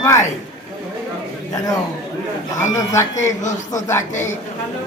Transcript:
সবাই যেন ভালো থাকে, সুস্থ থাকে।